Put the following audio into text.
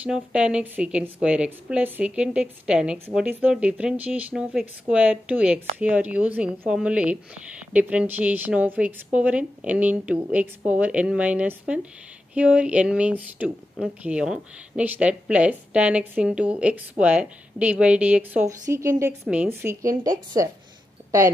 Of tan x secant square x plus secant x tan x. What is the differentiation of x square? 2x. Here using formula differentiation of x power n, n into x power n minus 1. Here n means 2. Okay. Next that plus tan x into x square d by dx of secant x means secant x tan.